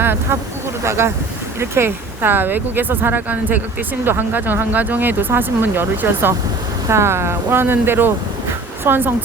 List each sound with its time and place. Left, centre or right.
0.0 s speech: right